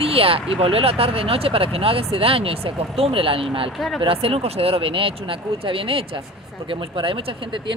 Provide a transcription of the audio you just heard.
Día y volverlo a tarde noche para que no haga ese daño y se acostumbre el animal. Claro, pero hacerle un corredero bien hecho, una cucha bien hecha, porque por ahí mucha gente tiene.